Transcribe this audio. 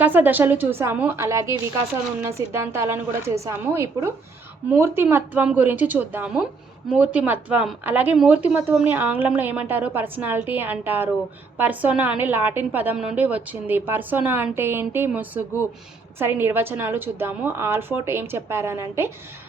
వికాస దశలు చూసాము, అలాగే వికాసం ఉన్న సిద్ధాంతాలను కూడా చూసాము. ఇప్పుడు మూర్తిమత్వం గురించి చూద్దాము. మూర్తిమత్వం, అలాగే మూర్తిమత్వంని ఆంగ్లంలో ఏమంటారు? పర్సనాలిటీ అంటారు. పర్సోనా అని లాటిన్ పదం నుండి వచ్చింది. పర్సోనా అంటే ఏంటి? ముసుగు. ఒకసారి నిర్వచనాలు చూద్దాము. ఆల్పోర్ట్ ఏం చెప్పారనంటే,